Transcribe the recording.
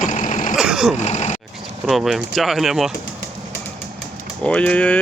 Так, пробуємо, тягнемо. Ой-ой-ой.